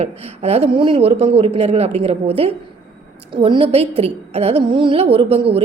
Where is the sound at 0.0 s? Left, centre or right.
Right.